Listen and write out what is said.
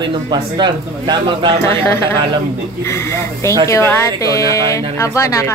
Ng pasta. Tamang-tama yung pagkakalambot. Thank you, ate. Aba,